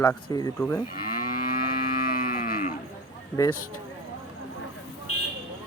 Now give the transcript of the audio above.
লাগছে এই দুটোকে, বেস্ট।